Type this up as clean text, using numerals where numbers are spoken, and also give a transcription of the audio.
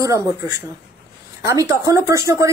2 নম্বর প্রশ্ন, আমি তখনও প্রশ্ন করে।